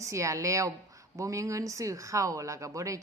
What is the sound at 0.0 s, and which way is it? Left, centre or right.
A woman's voice, right.